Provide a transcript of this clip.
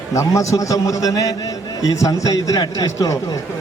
ನಮ್ಮ ಸುತ್ತಮುತ್ತನೇ ಈ ಸಂತೆ ಇದ್ರೆ ಅಟ್ಲೀಸ್ಟು.